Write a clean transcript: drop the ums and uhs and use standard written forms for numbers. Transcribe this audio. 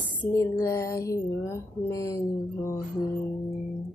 Bismillahirrahmanirrahim.